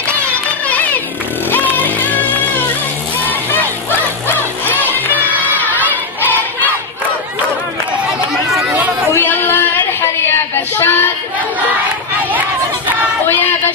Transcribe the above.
ويلا ارحل يا بشار. ويا.